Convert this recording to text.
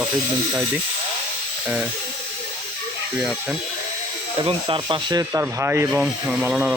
রফিক বিন সাইদি শুয়ে আছেন এবং তার পাশে তার ভাই এবং মাওলানা।